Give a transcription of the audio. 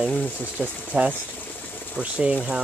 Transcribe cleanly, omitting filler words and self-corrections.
This is just a test. We're seeing how